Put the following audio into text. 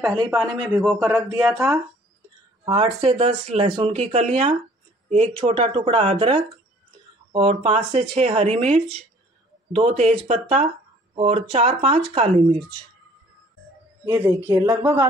पहले ही पानी में भिगो कर रख दिया था। 8 से 10 लहसुन की कलियां, एक छोटा टुकड़ा अदरक और 5 से 6 हरी मिर्च, 2 तेज पत्ता और 4-5 काली मिर्च। ये देखिए, लगभग।